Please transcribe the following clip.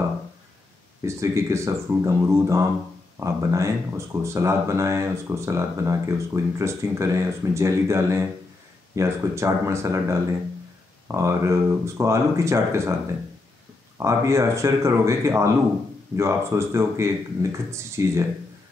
इस तरीके के सब फ्रूट, अमरूद, आम आप बनाएं, उसको सलाद बनाएं, उसको सलाद बना के उसको इंटरेस्टिंग करें, उसमें जेली डालें या उसको चाट मसाला डालें और उसको आलू की चाट के साथ दें। आप ये आश्चर्य करोगे कि आलू जो आप सोचते हो कि एक निखत सी चीज़ है,